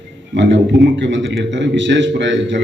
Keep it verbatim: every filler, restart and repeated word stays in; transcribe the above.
ಮಾನ್ಯ ಉಪಮುಖ್ಯಮಂತ್ರಿಗಳಿರ್ತಾರೆ. ವಿಶೇಷ ಜಲ.